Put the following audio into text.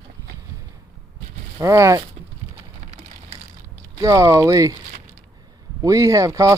All right. Golly. We have cost